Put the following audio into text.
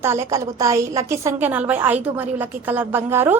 కలుగుతాయి. లక్కీ సంఖ్య 45 మరియు లక్కీ కలర్ బంగారు.